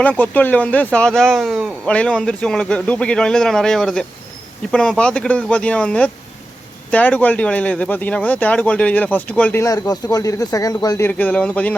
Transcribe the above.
இப்போலாம் கொத்து வலையில் வந்து சாதா வலையிலும் வந்துருச்சு உங்களுக்கு. டூப்ளிகேட் வலையில் இதில் நிறைய வருது. இப்போ நம்ம பார்த்துக்கிறதுக்கு பார்த்தீங்கன்னா வந்து தேர்டு குவாலிட்டி வலையில் இது பார்த்தீங்கன்னா வந்து தேர்டு குவாலிட்டி. இதில் ஃபஸ்ட் குவாலிட்டிலாம் இருக்குது, ஃபஸ்ட் குவாலிட்டி இருக்குது, செகண்ட் குவாலிட்டி இருக்குது. இதில் வந்து பார்த்தீங்கன்னா.